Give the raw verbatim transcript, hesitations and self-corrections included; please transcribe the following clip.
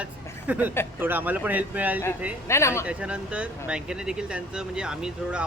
थोडं आम्हाला पण हेल्प मिळाली तिथे. आणि नाही, नाही, मग- त्याच्यानंतर बँकेने देखील त्यांचं, म्हणजे आम्ही थोडं.